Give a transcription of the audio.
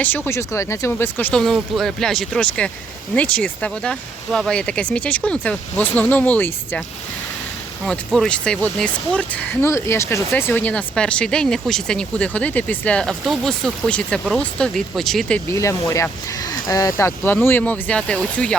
Що хочу сказати, на цьому безкоштовному пляжі трошки нечиста вода, плаває таке сміттячко, ну це в основному листя. От, поруч цей водний спорт. Ну, я ж кажу, це сьогодні у нас перший день, не хочеться нікуди ходити після автобусу, хочеться просто відпочити біля моря. Так, плануємо взяти оцю.